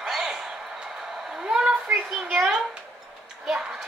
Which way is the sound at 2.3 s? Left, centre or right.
Centre.